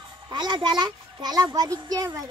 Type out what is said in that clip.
தலை தலை தலை பதிக்க.